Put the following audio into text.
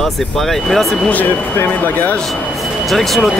C'est pareil. Mais là c'est bon, j'ai récupéré mes bagages. Direction l'hôtel.